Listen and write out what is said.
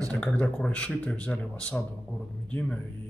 Это когда курайшиты взяли в осаду город Медина и